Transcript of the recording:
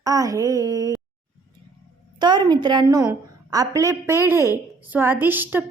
आहे. तर मित्रांनो, आपले पेढे स्वादिष्ट.